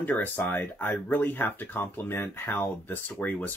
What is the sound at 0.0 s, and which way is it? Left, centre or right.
Speech, left.